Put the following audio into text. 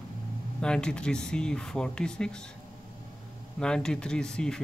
93C 46, 93C.